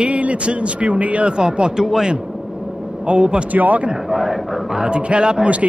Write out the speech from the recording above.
Hele tiden spioneret for Bordurien og Oberst Jorgen. Eller de kalder dem måske.